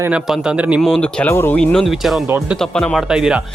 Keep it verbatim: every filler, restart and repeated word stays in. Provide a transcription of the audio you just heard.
ಏನಪ್ಪ ಅಂತಂದ್ರೆ, ನಿಮ್ಮ ಒಂದು ಕೆಲವರು ಇನ್ನೊಂದು ವಿಚಾರ, ಒಂದು ದೊಡ್ಡ ತಪ್ಪನ್ನ ಮಾಡ್ತಾ ಇದ್ದೀರಾ.